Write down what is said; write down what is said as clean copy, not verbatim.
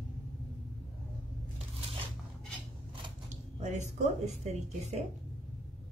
और इसको इस तरीके से।